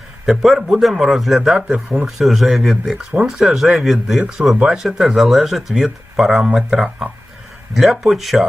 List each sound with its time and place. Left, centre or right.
0.3 s speech: centre
2.0 s speech: centre
4.2 s speech: centre